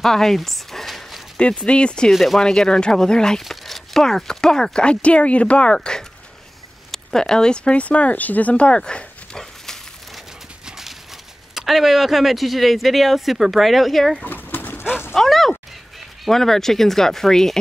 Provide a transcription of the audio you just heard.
Hides. It's these two that want to get her in trouble. They're like, bark, bark, I dare you to bark. But Ellie's pretty smart. She doesn't bark. Anyway, welcome to today's video. Super bright out here. Oh no! One of our chickens got free.